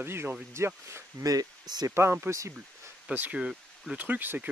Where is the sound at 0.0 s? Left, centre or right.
Right.